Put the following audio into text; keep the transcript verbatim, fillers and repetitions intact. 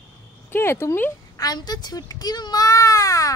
কে তুমি? আমি তো ছুটকির মা।